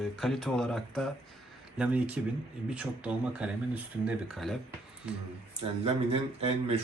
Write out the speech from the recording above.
Kalite olarak da Lamy 2000 birçok dolma kalemin üstünde bir kalem. Yani Lamy'nin en meşhur